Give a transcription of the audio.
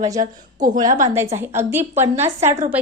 दरवाजावर कोहळा बांधायचा आहे. अगदी 50-60 रुपये.